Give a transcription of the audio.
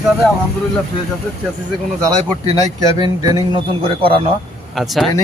আলহামদুলিল্লাহ ফ্রেশ আছে, চ্যাসিসে কোনো জ্বালাই পট্টি নাই, ক্যাবিন ডেনিং নতুন করে করানো। আচ্ছা।